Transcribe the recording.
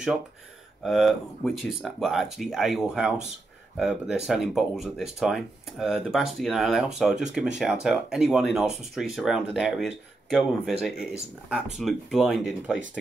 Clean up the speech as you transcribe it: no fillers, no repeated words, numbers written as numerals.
Shop, which is, well, actually Ale House, but they're selling bottles at this time. The Bastion Ale House, so I'll just give them a shout out. Anyone in Oswestry, surrounding areas, go and visit. It is an absolute blinding place to